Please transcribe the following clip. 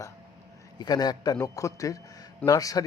এখানে একটা নক্ষত্রের নার্সারি।